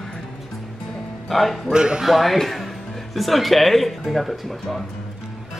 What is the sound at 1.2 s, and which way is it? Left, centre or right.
Speech, centre.